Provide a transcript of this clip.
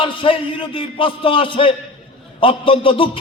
সেই ইউনিটির প্রশ্ন আসে। অত্যন্ত দুঃখ।